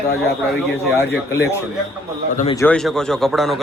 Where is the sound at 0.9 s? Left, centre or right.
Centre.